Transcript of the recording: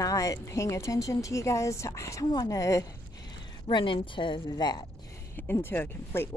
Not paying attention to you guys. I don't want to run into that, into a complete